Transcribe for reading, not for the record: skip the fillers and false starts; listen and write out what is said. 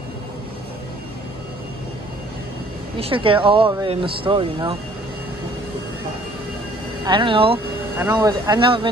You should get all of it in the store, you know. I don't know. I don't know what, I've never been.